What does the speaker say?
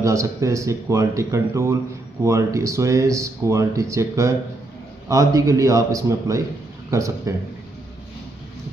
जा सकते हैं, जैसे quality control, quality assurance, quality checker आदि के लिए आप इसमें अप्लाई कर सकते हैं।